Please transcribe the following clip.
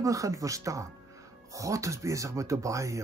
Begin verstaan, God is besig met 'n baie